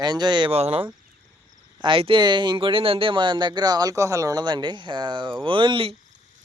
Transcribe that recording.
Enjoy చేయబోతున్నాం. అయితే ఇంకోటి ఏంటంటే మన దగ్గర ఆల్కహాల్ ఉండదండి, ఓన్లీ.